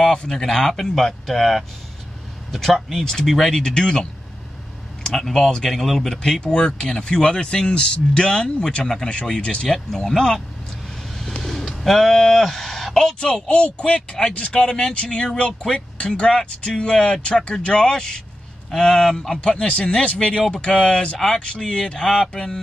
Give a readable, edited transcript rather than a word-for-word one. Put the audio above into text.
Often they're going to happen, but the truck needs to be ready to do them. That involves getting a little bit of paperwork and a few other things done, which I'm not going to show you just yet. No, I'm not. Also, oh, quick, I just got to mention here real quick, congrats to Trucker Josh. I'm putting this in this video because actually it happened.